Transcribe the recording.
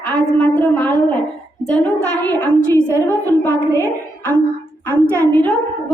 आज मात्र माळवलाय. जणू काही आमची सर्व फुलपाखरे आमच्या निरोप.